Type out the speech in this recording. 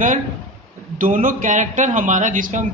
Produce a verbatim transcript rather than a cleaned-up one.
अगर दोनों कैरेक्टर हमारा जिसमें हम।